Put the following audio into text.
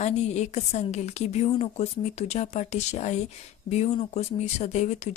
आणि एकच सांगेल की भिवू नकोस, मी तुझ्या पाठीशी आहे. भिवू नकोस, मी सदैव तुझ्या.